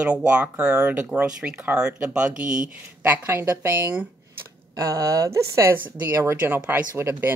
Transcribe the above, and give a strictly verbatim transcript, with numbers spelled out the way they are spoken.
Little walker, the grocery cart, the buggy, that kind of thing. Uh, this says the original price would have been